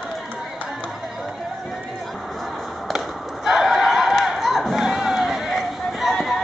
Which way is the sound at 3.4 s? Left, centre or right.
Centre.